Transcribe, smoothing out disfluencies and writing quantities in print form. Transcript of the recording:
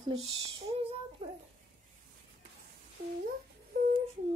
160. 160.